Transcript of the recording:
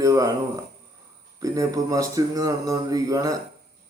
കാണുക. പിന്നെ ഇപ്പോൾ മസ്റ്ററിങ് നടന്നുകൊണ്ടിരിക്കുകയാണ്.